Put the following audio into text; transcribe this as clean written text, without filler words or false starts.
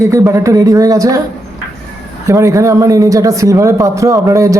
কেকের ব্যাটারটা রেডি হয়ে গেছে। এবার এখানে আমরা নিয়ে নিয়েছি একটা সিলভারের পাত্র। আপনারা এর